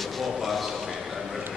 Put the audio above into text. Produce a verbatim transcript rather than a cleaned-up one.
The four parts of it. I'm referring.